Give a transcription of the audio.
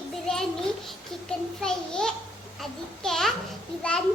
Biryani, chicken fry. ಅದಕ್ಕೆ ಇವಾಗ.